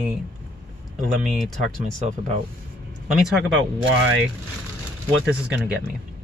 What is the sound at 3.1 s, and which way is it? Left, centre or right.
Speech, centre.